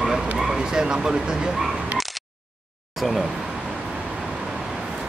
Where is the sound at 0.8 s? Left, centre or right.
Centre.